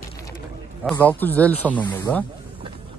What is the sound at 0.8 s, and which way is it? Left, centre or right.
A man's voice, centre.